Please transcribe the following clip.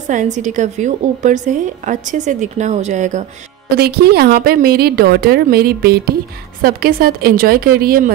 Science city का view ऊपर से है, अच्छे से दिखना हो जाएगा। तो देखिए यहाँ पे मेरी डॉटर, मेरी बेटी सबके साथ एंजॉय कर रही है।